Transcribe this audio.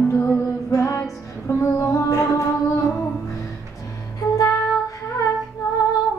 Of rags from a long, long, and I'll have no.